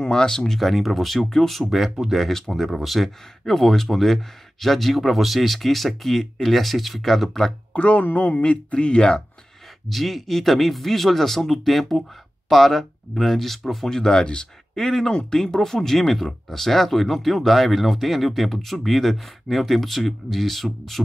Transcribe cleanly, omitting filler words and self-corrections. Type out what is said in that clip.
O máximo de carinho para você. O que eu souber, puder responder para você, eu vou responder. Já digo para vocês que esse aqui, ele é certificado para cronometria e também visualização do tempo para grandes profundidades. Ele não tem profundímetro, tá certo? Ele não tem o dive, ele não tem ali o tempo de subida, nem o tempo de subida.